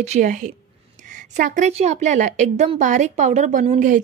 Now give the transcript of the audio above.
आहे. साखरेची आपल्याला एकदम बारीक पावडर बनवून घ्यायची.